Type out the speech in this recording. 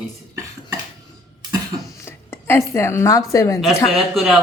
আচ্ছা, মাপ চাইবেন। আজকে রাত করে।